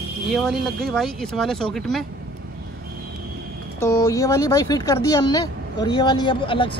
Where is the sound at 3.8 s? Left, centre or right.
Centre.